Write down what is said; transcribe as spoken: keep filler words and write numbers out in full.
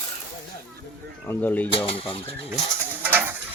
અંદર લઈ જવાનું કામ ચાલુ છે.